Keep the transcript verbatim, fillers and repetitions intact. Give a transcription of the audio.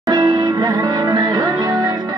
Vida, Maronio.